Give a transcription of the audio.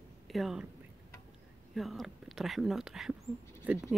يا ربي يا ربي ترحمنا وترحمهم في الدنيا.